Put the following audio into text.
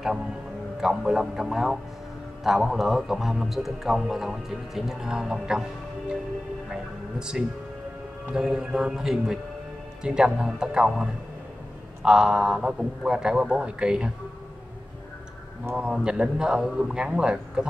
Trăm cộng 15% máu, tàu bắn lửa cộng 25 sức tấn công và tàu vận chuyển di chuyển nhanh 25%. Này nó xuyên, nó thiên về chiến tranh hơn, tấn công hơn. Nó cũng trải qua 4 thời kỳ ha. Nó nhìn lính nó ở gươm ngắn là kết.